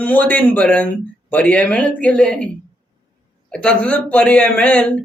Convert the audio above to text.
मोदींपर्यंत पर्याय मिळत गेले. तसंच पर्याय मिळेल.